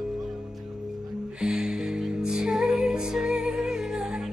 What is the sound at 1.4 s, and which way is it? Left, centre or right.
Music, centre.